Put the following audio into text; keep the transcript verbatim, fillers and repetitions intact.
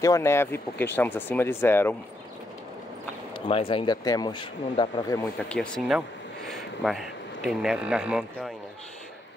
Tem uma neve porque estamos acima de zero, mas ainda temos, não dá pra ver muito aqui assim não, mas tem neve nas montanhas.